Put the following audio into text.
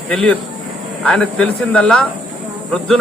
తెలియదు. ఆయనకు తెలిసిందల్లా ప్రొద్దున.